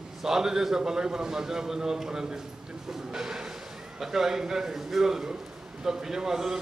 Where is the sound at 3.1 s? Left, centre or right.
Centre.